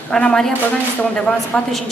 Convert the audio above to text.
Ana Maria Prodan este undeva în spate și